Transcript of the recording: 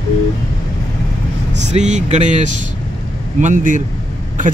श्री गणेश मंदिर।